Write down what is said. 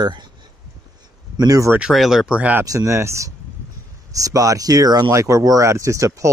Maneuver a trailer perhaps in this spot here, unlike where we're at, it's just a pull.